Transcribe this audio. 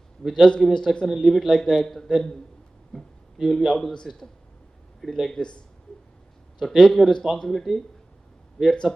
We just give instruction and leave it like that, then you will be out of the system. It is like this. So take your responsibility. We are.